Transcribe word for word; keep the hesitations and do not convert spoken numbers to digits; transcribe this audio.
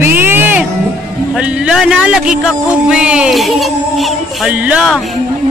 Be! Hala, nalagi ka ko, be. Hala.